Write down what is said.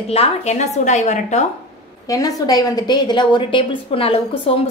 எண்ணெய் சூடாகி வரட்டும். எண்ணெய் சூடாகி வந்துட்டு இதில் 1 டேபிள் ஸ்பூன் அளவுக்கு சோம்பு.